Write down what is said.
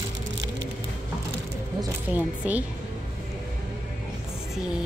Those are fancy. Let's see.